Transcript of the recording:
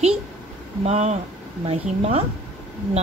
மா மகிமா.